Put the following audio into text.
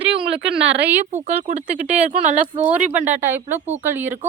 உங்களுக்கு நிறைய பூக்கள் கொடுத்துக்கிட்டே இருக்கும். நல்லா ஃப்ளோரிபண்டா டைப்பில் பூக்கள் இருக்கும்.